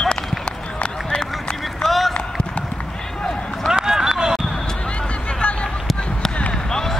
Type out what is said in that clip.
Ej, wrócimy ktoś?